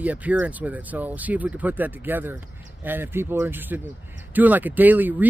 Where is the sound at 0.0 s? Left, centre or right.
Centre.